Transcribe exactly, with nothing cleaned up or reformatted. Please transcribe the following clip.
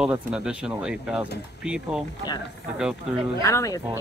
That's an additional eight thousand people Yes. to go through. I don't think it's